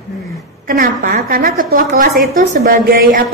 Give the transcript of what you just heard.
Kenapa? Karena ketua kelas itu sebagai